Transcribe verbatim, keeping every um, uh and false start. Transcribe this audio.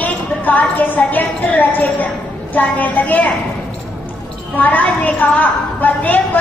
अनेक प्रकार के षड्यंत्र रचे जाने लगे। महाराज ने कहा, बलदेव को।